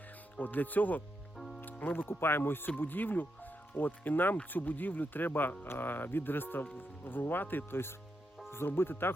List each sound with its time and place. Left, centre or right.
0.3 s speech: left
1.4 s music: centre
1.8 s speech: left